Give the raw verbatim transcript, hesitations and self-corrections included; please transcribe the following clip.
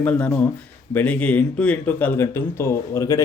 ನಾನು ಬೆಳಿಗ್ಗೆ ಎಂಟು ಎಂಟು ಕಾಲು ಗಂಟೆ ಅಂತೂ ಹೊರಗಡೆ.